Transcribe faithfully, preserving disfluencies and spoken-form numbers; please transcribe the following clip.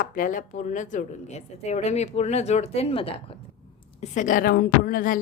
आपल्याला पूर्ण जोडून घ्यायचं. तर एवढं मी पूर्ण जोडते आणि मग दाखवते. सगळा राऊंड पूर्ण झाले.